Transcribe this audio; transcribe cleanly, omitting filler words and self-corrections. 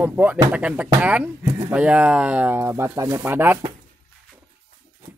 Kelompok ditekan-tekan supaya batanya padat.